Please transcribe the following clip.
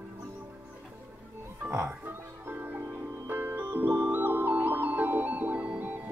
Fuck.